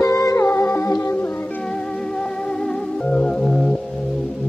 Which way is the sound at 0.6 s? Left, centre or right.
Left.